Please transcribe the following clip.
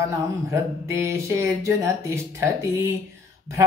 ಹೃದ್ದೇಶೇರ್ಜುನ ತಿಷ್ಠತಿ.